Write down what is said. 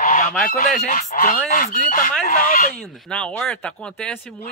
Ainda mais quando é gente estranha, eles gritam mais alto ainda. Na horta acontece muito.